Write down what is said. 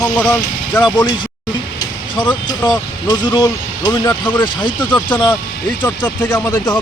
সংগঠন যারা বলি শরৎচন্দ্র, নজরুল, রবীন্দ্রনাথ ঠাকুরের সাহিত্য চর্চা না, এই চর্চার থেকে আমাদের।